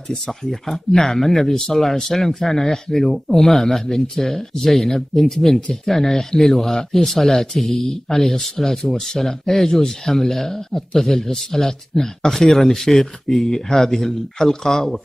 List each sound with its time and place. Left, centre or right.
0.3 s speech: centre